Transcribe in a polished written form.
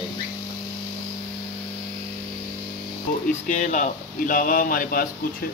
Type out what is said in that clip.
तो इसके अलावा हमारे पास कुछ।